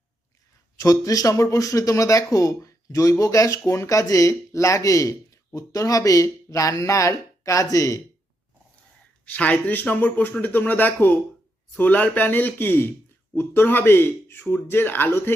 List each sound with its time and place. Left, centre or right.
0.8 s speech: left
9.2 s speech: centre